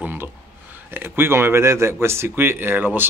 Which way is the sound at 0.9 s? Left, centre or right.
Right.